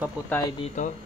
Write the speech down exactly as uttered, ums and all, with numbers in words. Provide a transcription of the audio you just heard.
Pa po tayo dito.